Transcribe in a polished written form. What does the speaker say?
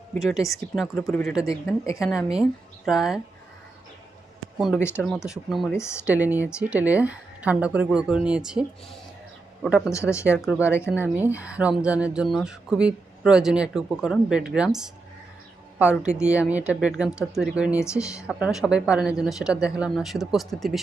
ভিডিওটা স্কিপ না করে পুরো ভিডিওটা দেখবেন। এখানে আমি প্রায় 15-20টার মতো শুকনো মরিচ টেলে নিয়েছি, টেলে ঠান্ডা করে গুঁড়ো করে নিয়েছি। ওটা আপনাদের সাথে শেয়ার করবো। আর এখানে আমি রমজানের জন্য খুবই প্রয়োজনীয় একটা উপকরণ ব্রেড গ্রামস, পাউরুটি দিয়ে আমি এটা ব্রেড গ্রামসটা তৈরি করে নিয়েছি। আপনারা সবাই পারেন, এর জন্য সেটা দেখালাম না, শুধু প্রস্তুতির বিষয়।